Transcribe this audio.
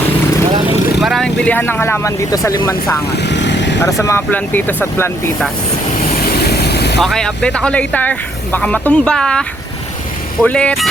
Maraming bilihan ng halaman dito sa Limansangan. Para sa mga plantitos at plantitas. Okay, update ako later. Baka matumba. Ulit.